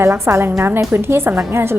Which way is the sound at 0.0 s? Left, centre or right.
Right.